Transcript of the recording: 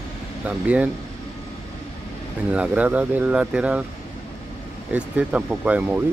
También en la grada del lateral este tampoco hay movido.